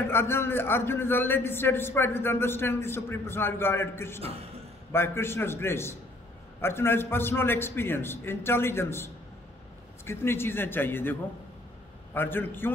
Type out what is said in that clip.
Arjuna is already satisfied with understanding the Supreme Personality of Godhead Krishna by Krishna's grace. Arjuna has personal experience, intelligence. कितनी चीजें चाहिए देखो। अर्जुन क्यों?